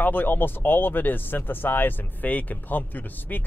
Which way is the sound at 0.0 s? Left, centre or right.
Left.